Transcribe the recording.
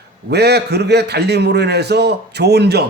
왜 그렇게 달림으로 인해서 좋은 점.